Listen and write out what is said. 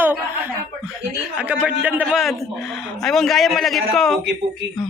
Agka-birthday dapat. Ay, wen gayam malagip ko. Puki-puki.